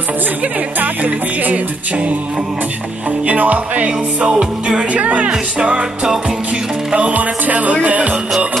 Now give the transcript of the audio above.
I'm getting a copy of this tape. To change. You know I feel so dirty when they start talking cute. I wanna tell them that I love.